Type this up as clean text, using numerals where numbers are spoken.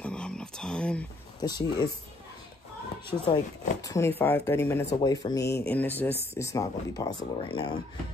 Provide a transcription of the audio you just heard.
I don't have enough time because she's like 25, 30 minutes away from me, and it's not gonna be possible right now.